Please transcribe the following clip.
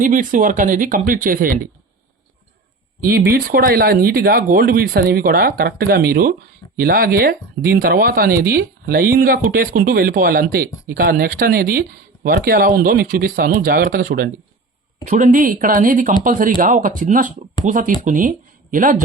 Beads work అనేది complete చేసేయండి. ఈ బీడ్స్ కూడా ఇలా నీట్గా గోల్డ్ బీడ్స్ అనేవి కూడా కరెక్ట్గా మీరు ఇలాగే దీని తర్వాత అనేది లైన్గా కుట్టేసుకుంటూ వెళ్ళిపోవాలి అంతే. ఇక నెక్స్ట్ అనేది వర్క్ ఎలా ఉందో మీకు చూపిస్తాను, జాగ్రత్తగా చూడండి. చూడండి, ఇక్కడ అనేది కంపల్సరీగా ఒక చిన్న పూస తీసుకుని ఇలా.